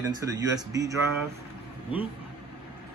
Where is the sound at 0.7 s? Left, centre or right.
Centre.